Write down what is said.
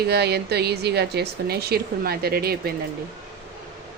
ఎంతో ఈజీగా చేసుకునే షీర్ కుర్మా అయితే రెడీ అయిపోయిందండి.